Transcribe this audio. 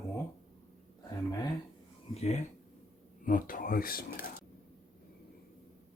그다음에 여기에 넣도록 하겠습니다.